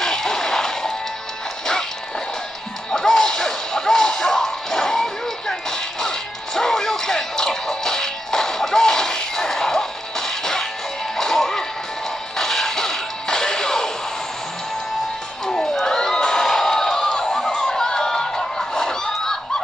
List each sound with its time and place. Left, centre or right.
0.0 s music: centre
2.9 s music: centre
15.4 s crowd: centre
16.2 s music: left
17.5 s a sound: centre